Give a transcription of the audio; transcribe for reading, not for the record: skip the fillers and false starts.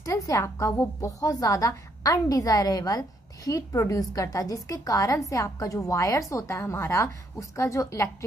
है आपका वो बहुत ज़्यादा undesirable heat produce करता है, जिसके कारण से आपका जो वायर्स होता है हमारा, उसका जो इलेक्ट्रिक।